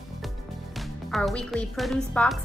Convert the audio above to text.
Our weekly produce box